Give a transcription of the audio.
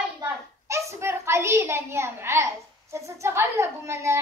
أيضا. اصبر قليلا يا معاذ، ستتغلب.